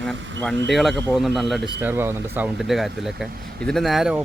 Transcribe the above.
അങ്ങനെ വണ്ടികളൊക്കെ പോകുന്നുണ്ട്, നല്ല ഡിസ്റ്റർബ് ആവുന്നുണ്ട് സൗണ്ടിന്റെ കാര്യത്തിലൊക്കെ. ഇതിന്റെ നേരെ.